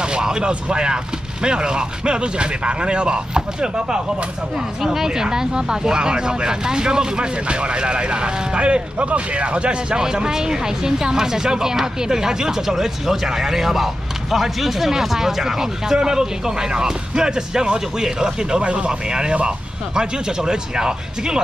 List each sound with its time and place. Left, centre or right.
0.0 s a sound: right
0.5 s speech: right
4.6 s speech: centre; by 9.9 s right
9.9 s speech: right